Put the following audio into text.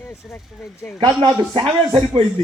కాదు, నాకు సేవే సరిపోయింది.